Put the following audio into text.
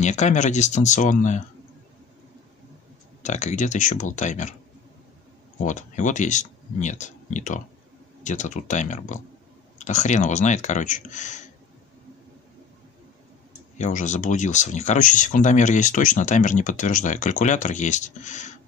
Камера дистанционная. Так, и где-то еще был таймер. Вот, и вот есть. Нет, не то. Где-то тут таймер был. Да хрен его знает, короче. Я уже заблудился в них. Короче, секундомер есть точно, таймер не подтверждаю. Калькулятор есть.